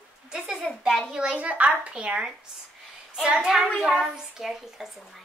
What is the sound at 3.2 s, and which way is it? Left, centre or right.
Hands, centre.